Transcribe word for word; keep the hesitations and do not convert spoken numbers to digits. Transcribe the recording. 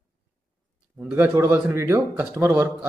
ముందుగా చూడవలసిన video customer work.